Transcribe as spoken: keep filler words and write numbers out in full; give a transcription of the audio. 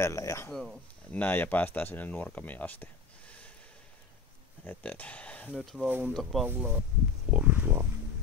Ja Joo. näin ja päästään sinne Nuorgamiin asti. Et, et. Nyt vaan unta palloa. Huomenta vaan.